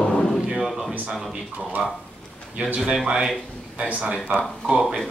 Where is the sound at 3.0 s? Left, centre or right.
Right.